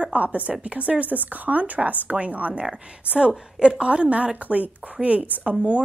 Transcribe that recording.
Opposite, because there's this contrast going on there. So it automatically creates a more